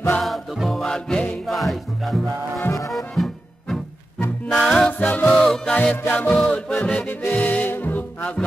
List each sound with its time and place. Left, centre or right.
0.2 s music: centre
0.8 s music: centre
1.5 s music: centre
4.9 s music: left
5.4 s music: centre
5.8 s music: left